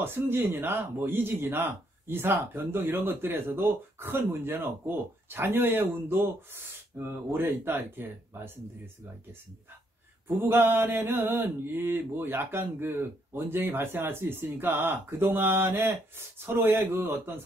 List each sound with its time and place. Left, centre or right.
0.0 s speech: right
10.5 s speech: right